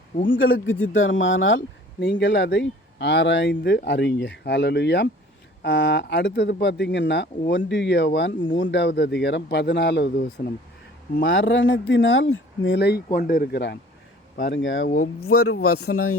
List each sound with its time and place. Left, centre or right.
0.3 s speech: left
14.8 s speech: left
15.3 s speech: left